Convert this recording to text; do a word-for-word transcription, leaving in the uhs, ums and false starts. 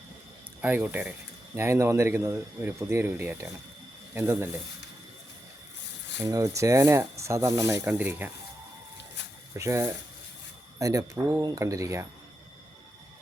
Hi കൂട്ടുകാരെ, ഞാൻ ഇന്ന് വന്നിരിക്കുന്നത് ഒരു പുതിയൊരു വീഡിയോ ആയിട്ടാണ്. എന്തെന്നല്ലേ, നിങ്ങൾ ചേന സാധാരണമായി കണ്ടിരിക്കാം, പക്ഷേ അതിന്റെ പൂവും കണ്ടിരിക്കാം.